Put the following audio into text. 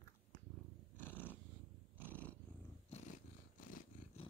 (no speech)